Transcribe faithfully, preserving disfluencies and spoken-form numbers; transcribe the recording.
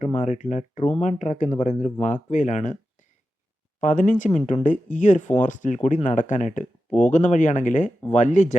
മാറിയിട്ടുള്ള Truman track എന്ന് പറയുന്നൊരു വാക്വേയിലാണ്. പതിനഞ്ച് മിനിറ്റ് ഉണ്ട് ഈ ഒരു ഫോറസ്റ്റിൽ കൂടി നടക്കാനായിട്ട്. പോകുന്ന വഴിയാണെങ്കിൽ വലിയ.